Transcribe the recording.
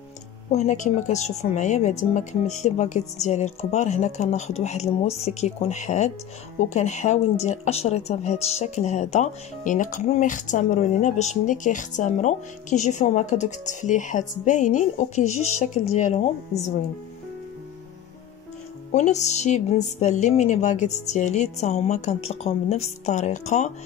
وهنا كما كتشوفوا معايا بعد ما كملت les baguettes ديالي الكبار، هنا كناخذ واحد الموس اللي كيكون حاد وكنحاول ندير اشرطه بهذا الشكل هذا، يعني قبل ما يختمروا لينا، باش ملي كيختمروا كيجي فيهم هكا دوك التفليحات باينين وكيجي الشكل ديالهم زوين. ونفس الشيء بالنسبة les mini baguettes ديالي حتى هما كنطلقهم بنفس الطريقة.